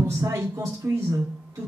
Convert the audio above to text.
Pour ça, ils construisent.